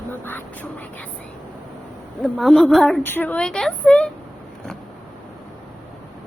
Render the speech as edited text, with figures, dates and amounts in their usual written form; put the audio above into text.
মামা বাথরুমে গেছে, মামা বাথরুমে গেছে।